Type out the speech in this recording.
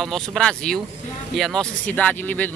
O nosso Brasil e a nossa cidade de Limoeiro.